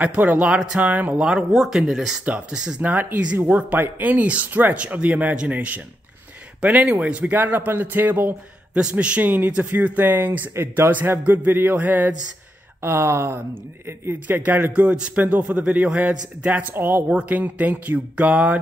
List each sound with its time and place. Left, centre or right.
0.0 s a man's voice: right
2.8 s a man's voice: right
12.8 s speech: right
14.2 s a man's voice: right
16.7 s speech: right
17.1 s a man's voice: centre